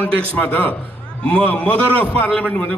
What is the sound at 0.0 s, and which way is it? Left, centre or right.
A man's voice, left.